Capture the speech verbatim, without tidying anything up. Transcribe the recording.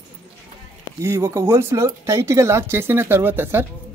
ఈ ఒక హోల్స్లో టైట్గా లాక్ చేసిన తర్వాత సార్.